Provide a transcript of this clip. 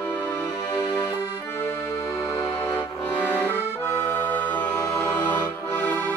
(no speech)